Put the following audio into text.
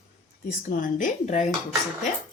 తీసుకున్నానండి dragon fruits అయితే.